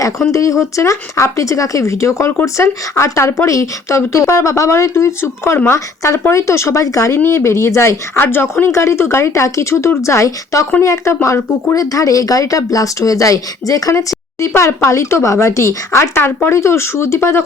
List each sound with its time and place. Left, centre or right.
0.3 s speech: left
14.4 s speech: left
14.8 s speech: left
16.1 s speech: left